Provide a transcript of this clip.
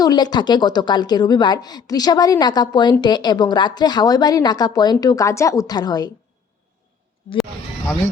উল্লেখ থাকে, গতকালকে রবিবার ত্রিশাবাড়ি নাকা পয়েন্টে এবং রাত্রে হাওয়াইবাড়ি নাকা পয়েন্টেও গাঁজা উদ্ধার হয়। আমি।